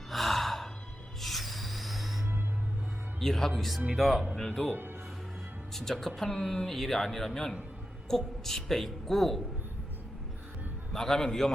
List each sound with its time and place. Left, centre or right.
0.1 s gasp: centre
1.2 s music: centre
3.2 s a woman's voice: centre
4.6 s a woman's voice: centre
10.9 s a woman's voice: centre